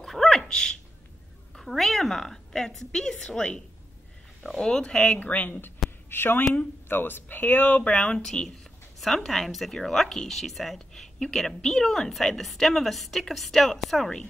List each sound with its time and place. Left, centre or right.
0.0 s a sound: centre
0.4 s speech: centre
1.6 s a woman's voice: centre
4.6 s speech: centre
5.2 s speech: left
6.0 s speech: left
7.7 s a woman's voice: left; by 14.2 s centre